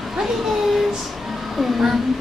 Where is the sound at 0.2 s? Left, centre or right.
Centre.